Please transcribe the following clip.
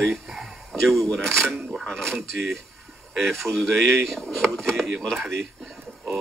Jawi wanaagsan, waxaana runtii fududeeyey wufuuddii iyo madaxdii.